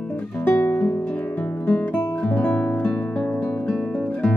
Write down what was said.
(no speech)